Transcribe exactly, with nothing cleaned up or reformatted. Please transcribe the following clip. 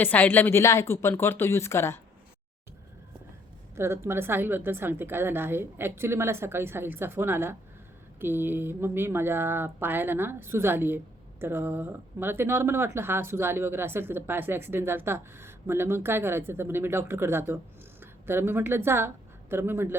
साईडला मी दिला आहे कुपन कोड, तो यूज करा. तर आता तुम्हाला साहिलबद्दल सांगते काय झालं आहे. ॲक्च्युली मला सकाळी साहिलचा फोन आला की मम्मी, माझ्या पायाला ना सूज आली आहे. तर अं, मला ते नॉर्मल वाटलं, हा सूज आली वगैरे असेल, त्याचा पायाचा ॲक्सिडेंट झाला होता. म्हणलं मग काय करायचं? तर म्हणे मी डॉक्टरकडे जातो. तर मी म्हटलं जा. तर मी म्हटलं.